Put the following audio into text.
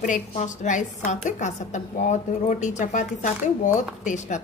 Breakfast rice साथ खा सकता, बहुत रोटी चपाती साथ बहुत टेस्ट आता।